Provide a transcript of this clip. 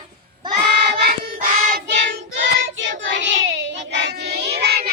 భావం భాగ్యం కూర్చుకుని ఇక జీవన.